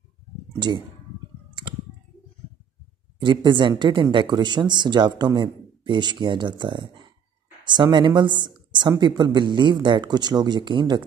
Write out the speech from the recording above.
Ji. Represented in decoration, सजावटों में पेश किया जाता है। Some people believe that, कुछ लोग यकीन रखते।